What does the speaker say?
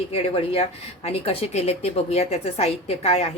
कडे वळूया आणि कसे केले ते बघूया, त्याचं साहित्य काय आहे.